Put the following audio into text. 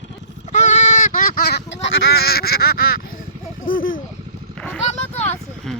কোদালও তো আছে।